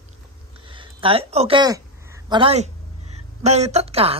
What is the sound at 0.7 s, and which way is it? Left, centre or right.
A woman's voice, centre.